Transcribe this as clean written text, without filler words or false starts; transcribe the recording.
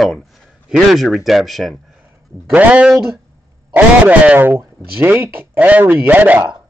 Here's your redemption. Gold auto, Jake Arrieta.